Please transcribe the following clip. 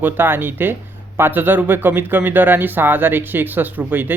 होता आणि इथे 5000 रुपये कमीत कमी दर आणि 6161 रुपये इथे.